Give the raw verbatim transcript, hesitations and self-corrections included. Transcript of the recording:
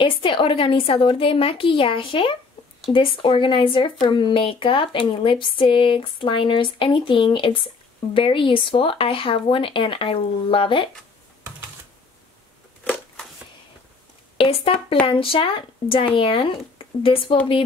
Este organizador de maquillaje, this organizer for makeup, any lipsticks, liners, anything. It's very useful. I have one and I love it. Esta plancha Diane, this will be